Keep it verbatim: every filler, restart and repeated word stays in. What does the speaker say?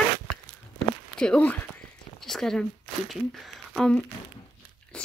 Two. Just because I'm teaching. Um.